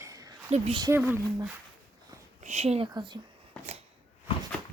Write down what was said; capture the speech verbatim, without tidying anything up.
Bir şey bulayım ben. Bir şeyle kazayım.